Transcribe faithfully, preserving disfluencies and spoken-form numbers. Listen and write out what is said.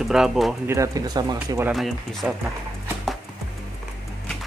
Bravo, hindi natin kasama kasi wala na yun. Peace out na.